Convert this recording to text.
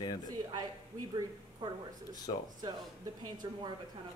It. See, we breed quarter horses. So the paints are more of a kind of.